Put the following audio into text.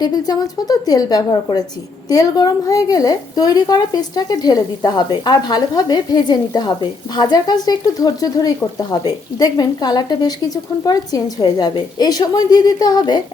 Table চামচ মতো তেল ব্যবহার করেছি। তেল গরম হয়ে গেলে তৈরি করা পেস্টটাকে ঢেলে দিতে হবে আর ভালোভাবে ভেজে নিতে হবে। ভাজার কাজটা একটু ধৈর্য ধরেই করতে হবে। দেখবেন কালারটা বেশ কিছুক্ষণ পরে চেঞ্জ হয়ে যাবে। এই সময় দিয়ে দিতে হবে।